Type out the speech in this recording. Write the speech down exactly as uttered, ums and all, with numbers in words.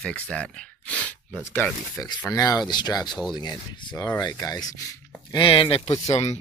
Fix that. But it's gotta be fixed. For now, the strap's holding it. So, all right, guys. And I put some